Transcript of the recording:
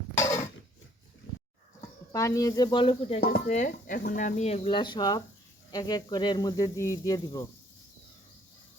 পানি যে বলক উঠে গেছে, এখন আমি এগুলা সব এক এক করে এর মধ্যে দিয়ে দিয়ে দিব।